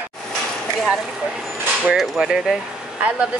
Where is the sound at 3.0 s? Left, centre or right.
Right.